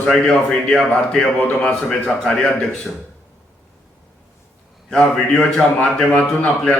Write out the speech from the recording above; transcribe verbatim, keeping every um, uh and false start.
Society of India भारतीय बौद्ध महासभेचा कार्याध्यक्ष. या व्हिडिओच्या माध्यमातून आपल्याला.